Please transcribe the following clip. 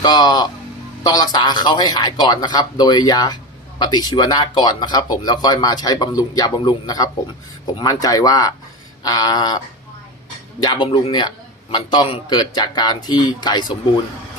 ก็ ต้องรักษาเขาให้หายก่อนนะครับ โดยยาปฏิชีวนะก่อนนะครับ ผมแล้วค่อยมาใช้บำรุงยาบำรุงนะครับ ผมมั่นใจว่า ยาบำรุงเนี่ยมันต้องเกิดจากการที่ไก่สมบูรณ์